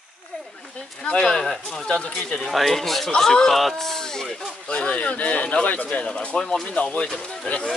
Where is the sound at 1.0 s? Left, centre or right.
Left.